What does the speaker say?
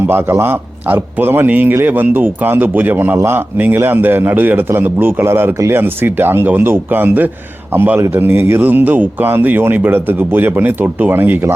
பார்க்கலாம். அற்புதமாக நீங்களே வந்து உட்கார்ந்து பூஜை பண்ணலாம். நீங்களே அந்த நடு இடத்துல அந்த ப்ளூ கலராக இருக்கு இல்லையா அந்த சீட்டு, அங்கே வந்து உட்கார்ந்து அம்பாள்கிட்ட இருந்து உட்கார்ந்து யோனி பீடத்துக்கு பூஜை பண்ணி தொட்டு வணங்கிக்கலாம்.